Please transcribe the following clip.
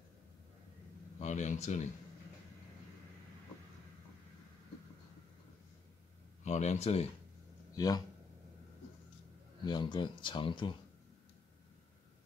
好，量这里，好，量这里，一样，两个长度。